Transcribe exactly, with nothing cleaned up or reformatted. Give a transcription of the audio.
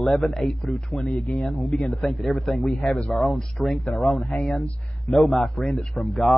eleven, eight through twenty again. When we begin to think that everything we have is of our own strength and our own hands, no, my friend, it's from God.